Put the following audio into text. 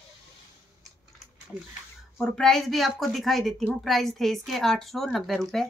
और प्राइस भी आपको दिखाई देती हूँ। प्राइस थे इसके 890 रुपये।